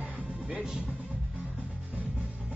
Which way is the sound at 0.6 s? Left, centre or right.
Centre.